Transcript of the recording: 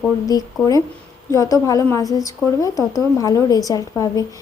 দিক করে। যত ভালো মাসাজ করবে তত ভালো রেজাল্ট পাবে।